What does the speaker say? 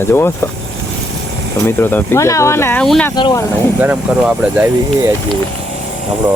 જોવો છો તો મિત્રો, તમે પીઝા જોઈ લો. બનાવવાના, ઉના કરવાના. અને હું ગરમ કરવા આપણે જાવી છે હજી આપણો.